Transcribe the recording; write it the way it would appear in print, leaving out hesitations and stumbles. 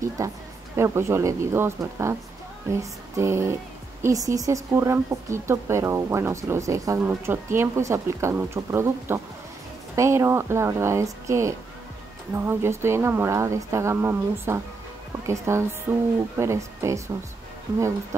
Pero pues yo le di dos, ¿verdad? Y sí se escurren poquito, pero bueno, si los dejas mucho tiempo y se aplicas mucho producto. Pero la verdad es que no, yo estoy enamorada de esta gama Musa porque están súper espesos. Me gusta.